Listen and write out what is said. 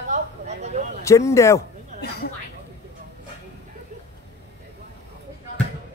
9 đều.